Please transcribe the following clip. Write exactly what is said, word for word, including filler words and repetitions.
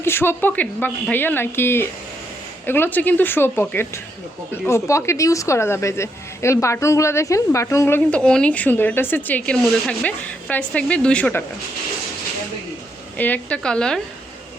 কি show pocket বা ভাইয়া নাকি? এগুলো হচ্ছে কিন্তু শো পকেট। ও, পকেট ইউজ করা যাবে। যে এগুলো বাটনগুলো দেখেন, বাটনগুলো কিন্তু অনেক সুন্দর। এটা হচ্ছে চেকের মধ্যে থাকবে, প্রাইস থাকবে দুইশো টাকা। এই একটা কালার।